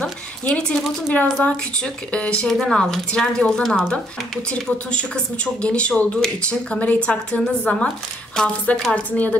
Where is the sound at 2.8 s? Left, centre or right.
Centre.